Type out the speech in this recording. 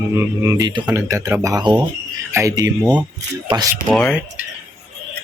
Dito ka nagtatrabaho, ID mo, passport.